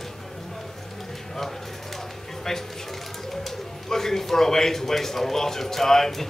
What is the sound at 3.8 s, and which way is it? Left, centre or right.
A man's voice, centre.